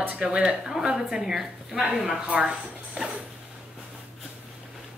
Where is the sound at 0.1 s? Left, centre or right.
Right.